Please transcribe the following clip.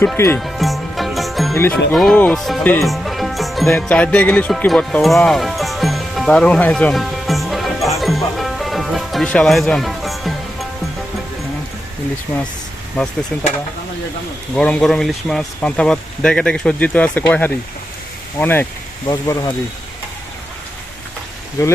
শুটকি, ইলিশ শুটকি, ও অস্থির। দেখেন চারটে ইলিশ শুটকি ভর্তা, ওয়াও, দারুণ আয়োজন, বিশাল আয়োজন। ইলিশ মাছ ভাজতেছেন তারা, গরম গরম ইলিশ মাছ, পান্তা ভাত ডেকে ডেকে সজ্জিত আছে। কয় হাঁড়ি? অনেক, 10-12 হাঁড়ি।